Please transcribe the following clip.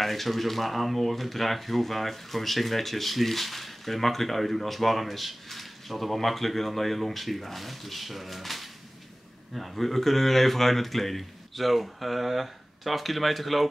Eigenlijk sowieso maar aan morgen. Draag ik heel vaak gewoon singletjes, sleeves. Kun je makkelijk uitdoen als het warm is. Het is altijd wel makkelijker dan dat je een longsleeve aan hebt. Dus ja, we kunnen weer even vooruit met de kleding. Zo, 12 kilometer gelopen.